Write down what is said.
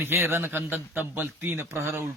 हे रणकंदन तब्बल 3 प्रहर.